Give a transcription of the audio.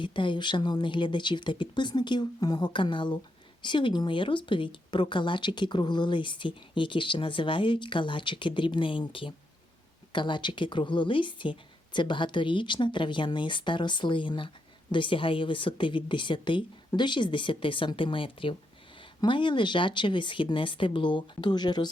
Вітаю шановних глядачів та підписників мого каналу. Сьогодні моя розповідь про калачики круглолисті, які ще називають калачики дрібненькі. Калачики круглолисті – це багаторічна трав'яниста рослина, досягає висоти від 10 до 60 см. Має лежаче висхідне стебло, дуже